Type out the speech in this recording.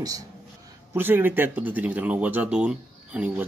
पुढच्या इकडे त्याच पद्धतीने मित्रांनो वजा 2 आणि वजा.